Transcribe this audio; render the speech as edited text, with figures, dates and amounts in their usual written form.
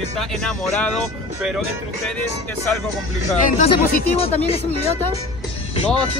Está enamorado, pero entre ustedes es algo complicado. Entonces, ¿Positivo también es un idiota? No, sí.